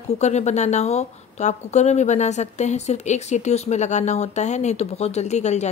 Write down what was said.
Cooker में बनाना हो तो आप कुकर में भी बना सकते हैं, सिर्फ एक सीटी उसमें लगाना होता है, नहीं तो बहुत जल्दी गल जाता।